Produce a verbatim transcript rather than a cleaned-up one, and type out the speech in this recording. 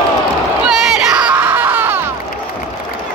¡Fuera!